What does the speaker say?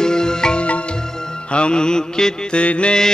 हम कितने।